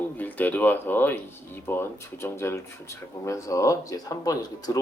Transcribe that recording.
내려와서 2번 조정자를 잘 보면서 이제 3번 이렇게.